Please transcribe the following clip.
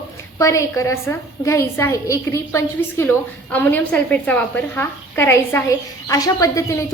पर acre असं घ्यायचं आहे. एकरी 25 किलो अमोनियम सल्फेटचा वापर हा करायचा आहे. अशा पद्धतीने.